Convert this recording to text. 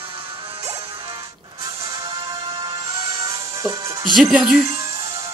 Oh, j'ai perdu.